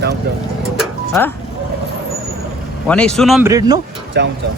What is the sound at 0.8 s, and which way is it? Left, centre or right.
Music, centre.